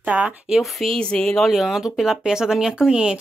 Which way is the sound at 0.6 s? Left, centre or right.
Centre.